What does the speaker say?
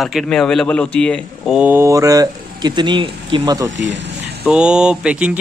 Market में available होती है और कितनी कीमत होती है। तो पैकिंग की।